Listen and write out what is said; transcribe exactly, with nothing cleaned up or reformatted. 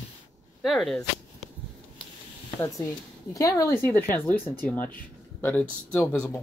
There it is. Let's see. You can't really see the translucent too much. But it's still visible.